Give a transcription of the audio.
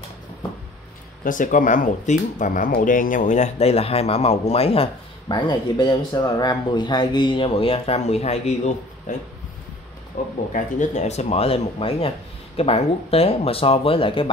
Nó sẽ có mã màu tím và mã màu đen nha mọi người nha. Đây là hai mã màu của máy ha. Bản này thì bên em sẽ là RAM 12GB nha mọi người nha, RAM 12GB luôn. Đấy. Oppo K9X này em sẽ mở lên một máy nha. Cái bản quốc tế mà so với lại cái